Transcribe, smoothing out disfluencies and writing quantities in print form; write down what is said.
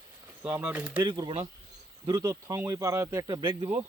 তো আমরা বেশি দেরি করবো না, দ্রুত থংওই পাড়াতে একটা ব্রেক দিব।